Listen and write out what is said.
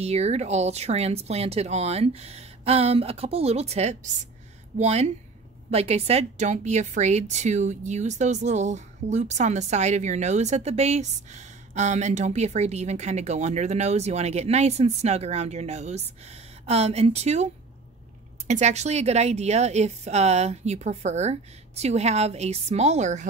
Beard all transplanted on. A couple little tips. One, like I said, don't be afraid to use those little loops on the side of your nose at the base. And don't be afraid to even kind of go under the nose. You want to get nice and snug around your nose. And two, it's actually a good idea if you prefer to have a smaller